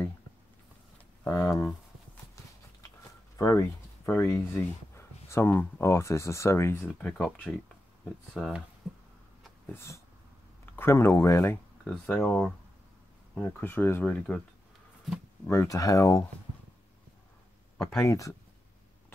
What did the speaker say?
Very, very easy. Some artists are so easy to pick up cheap. It's criminal really, because they are. You know, Chris Rea is really good. Road to Hell. I paid